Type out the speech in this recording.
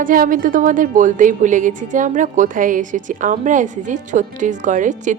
আচ্ছা, আমি তো তোমাদের বলতেই ভুলে গেছি যে আমরা কোথায় এসেছি। আমরা এসেছি ছত্তিশগড়ের।